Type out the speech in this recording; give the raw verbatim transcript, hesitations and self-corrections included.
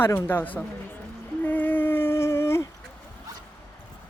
아름다워서. 네.